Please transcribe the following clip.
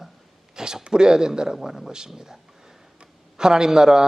계속 뿌려야 된다라고 하는 것입니다. 하나님 나라.